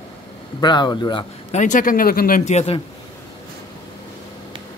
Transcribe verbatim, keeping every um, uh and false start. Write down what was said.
Bravo, Lura. Tani çka këngë do këndojmë tjetër?